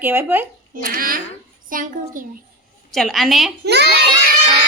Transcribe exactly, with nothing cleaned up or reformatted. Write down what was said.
કહેવાય ભાઈ? ના, શંકુ કહેવાય. ચલો, આને?